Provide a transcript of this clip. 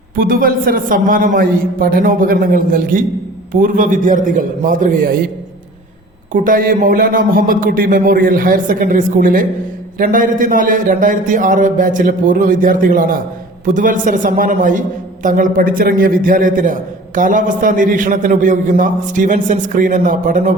പുതുവത്സര സമ്മാനമായി പഠനോപകരണങ്ങൾ നൽകി പൂർവ്വ വിദ്യാർത്ഥികൾ മാതൃകയായി. കൂട്ടായി മൗലാന മുഹമ്മദ് കുട്ടി memorial higher secondary സ്കൂളിലെ 2004-2006 ബാച്ചിലെ പൂർവ്വ വിദ്യാർത്ഥികളാണ് പുതുവത്സര സമ്മാനമായി തങ്ങൾ പഠിച്ചിറങ്ങിയ വിദ്യാലയത്തിന് കാലാവസ്ഥാ നിരീക്ഷണത്തിന് ഉപയോഗിക്കുന്ന സ്റ്റീവൻസൺ സ്ക്രീൻ എന്ന.